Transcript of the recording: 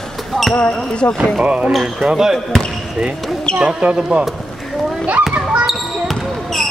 All right, it's okay. Oh, you're in trouble. See? Don't throw the ball.